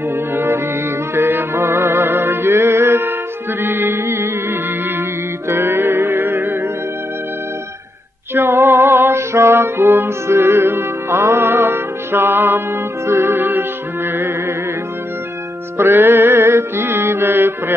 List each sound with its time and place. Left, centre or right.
0.1 s music: right
8.4 s music: right
15.8 s music: right